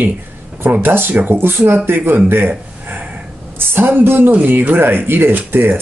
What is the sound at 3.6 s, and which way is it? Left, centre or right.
Speech, right.